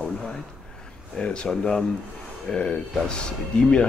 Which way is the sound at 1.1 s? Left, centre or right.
Left.